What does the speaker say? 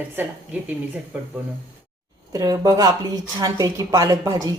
तर चला घेते मी झटपट बनवून. तर बघा आपली छानपैकी पालक भाजी.